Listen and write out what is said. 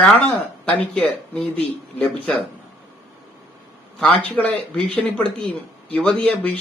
തനിക്ക് നീതി ലഭിച്ചതെന്ന്. സാക്ഷികളെ ഭീഷണിപ്പെടുത്തിയും യുവതിയെ.